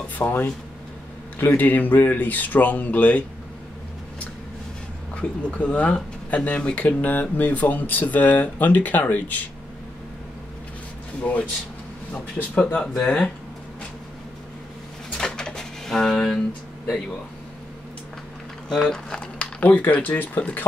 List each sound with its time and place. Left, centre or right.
0.2 s speech: left
1.6 s speech: left
5.1 s speech: left
11.1 s speech: left
15.1 s a sound: centre
18.7 s speech: centre; by 20.6 s left